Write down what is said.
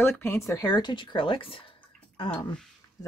Acrylic paints, they're Heritage Acrylics.